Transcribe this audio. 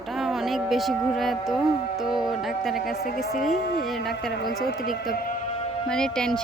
অনেক বেশি ঘুরাতো, তো ডাক্তারের কাছে গেছি, ডাক্তার বলছে অতিরিক্ত মানে টেনশন।